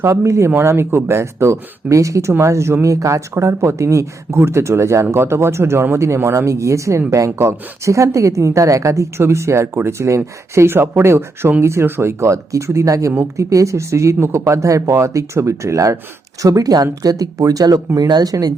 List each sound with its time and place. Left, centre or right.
0.0 s a woman's voice: right